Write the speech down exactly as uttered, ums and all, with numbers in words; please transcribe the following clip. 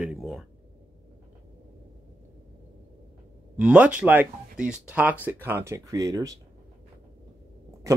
Anymore. Much like these toxic content creators.